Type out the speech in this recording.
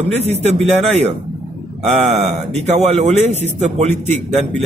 Dia sistem pilihan raya. Dikawal oleh sistem politik dan pilihan.